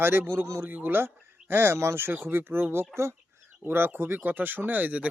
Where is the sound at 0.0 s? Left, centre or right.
Right.